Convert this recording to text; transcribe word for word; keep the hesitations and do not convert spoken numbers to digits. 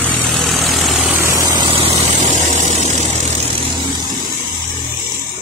(no speech)